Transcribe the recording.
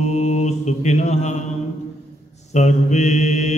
सुखिनः सर्वे।